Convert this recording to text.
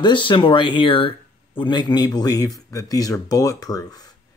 This symbol right here would make me believe that these are bulletproof.